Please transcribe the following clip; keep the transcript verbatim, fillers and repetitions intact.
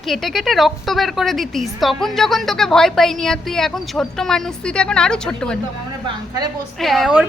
কেটে কেটে রক্ত বের করে দিতিস, তখন যখন তোকে ভয় পাইনি, আর তুই এখন ছোট্ট মানুষ, তুই তো এখন আরো ছোট্ট মানুষ। বাংকারে বসতে। হ্যাঁ, ওর।